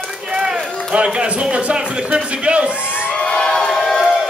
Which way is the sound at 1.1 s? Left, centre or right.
Right.